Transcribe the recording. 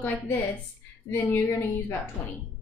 Like this, then you're going to use about 20.